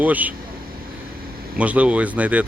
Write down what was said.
Можливо, ви знайдете.